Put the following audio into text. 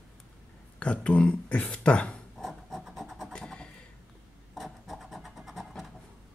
107.